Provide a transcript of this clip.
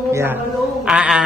Dạ.